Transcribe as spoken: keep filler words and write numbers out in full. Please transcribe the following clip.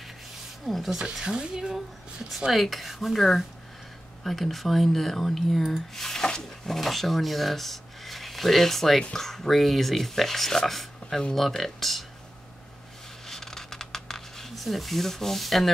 Oh, does it tell you? It's like, I wonder if I can find it on here while I'm showing you this. But it's like crazy thick stuff. I love it. Isn't it beautiful? And